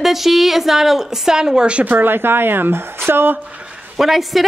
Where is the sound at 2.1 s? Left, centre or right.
Right.